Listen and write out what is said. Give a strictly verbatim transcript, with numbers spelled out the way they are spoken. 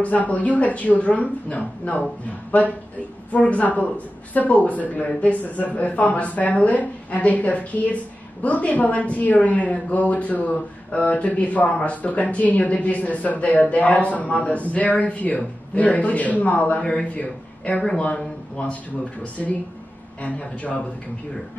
Example, you have children? No. No. No. But, for example, supposedly this is a, a farmer's family and they have kids. Will they voluntarily go to uh, to be farmers, to continue the business of their dads and mothers? Very few. Very few. Нет, Очень мало. Very few. Everyone wants to move to a city and have a job with a computer.